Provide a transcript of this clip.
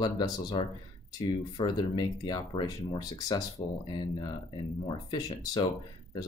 Blood vessels are to further make the operation more successful and more efficient. So there's